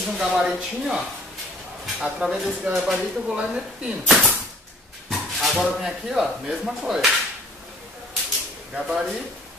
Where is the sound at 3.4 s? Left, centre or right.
Centre.